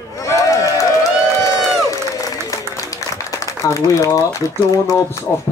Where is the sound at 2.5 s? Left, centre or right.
Left.